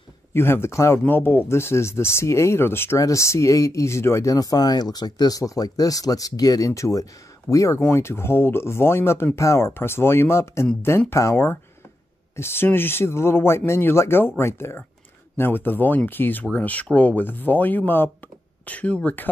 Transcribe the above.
You have the Cloud Mobile. This is the C8 or the Stratus C8, easy to identify. It looks like this, looks like this. Let's get into it. We are going to hold volume up and power. Press volume up and then power. As soon as you see the little white menu, let go right there. Now with the volume keys, we're going to scroll with volume up to recover.